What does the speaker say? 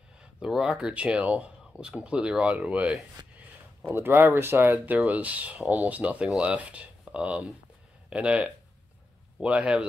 The rocker channel was completely rotted away. On the driver's side, there was almost nothing left. And what I have is